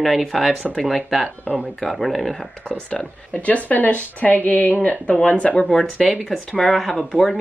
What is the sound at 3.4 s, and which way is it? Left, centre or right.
A woman's voice, left.